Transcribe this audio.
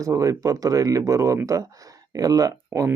2020ರಲ್ಲಿ ಬರುವಂಥ ಎಲ್ಲ ಒಂದು.